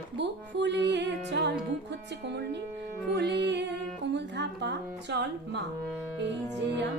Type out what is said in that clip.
বুক ফুলিয়ে চল, বুক হচ্ছে কোমলনি, ফুলিয়ে কোমল ধাপা চল মা, এই যে।